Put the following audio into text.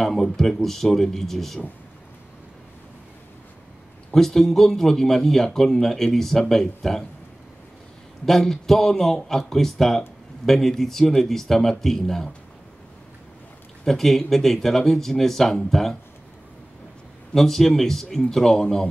Il precursore di Gesù. Questo incontro di Maria con Elisabetta dà il tono a questa benedizione di stamattina, perché vedete, la Vergine Santa non si è messa in trono.